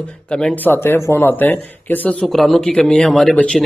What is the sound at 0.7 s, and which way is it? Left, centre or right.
Speech, left.